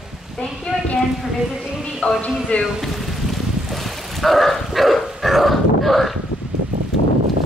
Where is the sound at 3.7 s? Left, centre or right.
Centre.